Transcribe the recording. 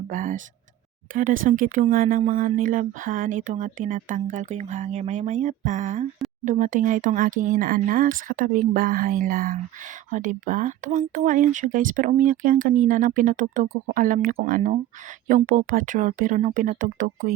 Labas. Kada sungkit ko nga ng mga nilabhan, ito nga tinatanggal ko yung hanger. Maya-maya pa, dumating nga itong aking inaanak sa katabing bahay lang. O, diba? Tuwang-tuwa yan siya, guys. Pero umiyak yan kanina nang pinatugtog ko kung alam niyo kung ano, yung Paw Patrol. Pero nung pinatugtog ko